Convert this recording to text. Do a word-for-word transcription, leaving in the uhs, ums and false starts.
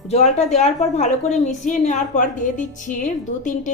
জলটা দেওয়ার পর ভালো করে মিশিয়ে নেওয়ার পর দিয়ে দিচ্ছি দু তিনটে।